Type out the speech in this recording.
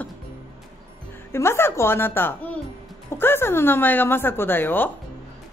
え、まさこ、あなた。うん。お母さんの名前がまさこだよ。